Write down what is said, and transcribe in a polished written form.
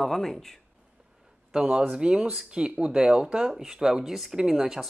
Novamente. Então, nós vimos que o delta, isto é, o discriminante.